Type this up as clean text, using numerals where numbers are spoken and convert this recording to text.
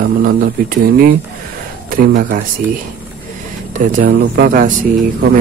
Menonton video ini, terima kasih. Dan jangan lupa kasih komen.